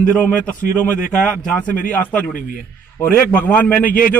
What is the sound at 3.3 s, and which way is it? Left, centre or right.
Speech, left.